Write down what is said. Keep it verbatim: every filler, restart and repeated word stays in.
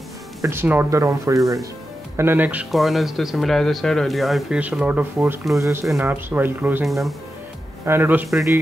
It's not the ROM for you guys. And the next con is the similar as I said earlier, I faced a lot of force closes in apps while closing them, and it was pretty.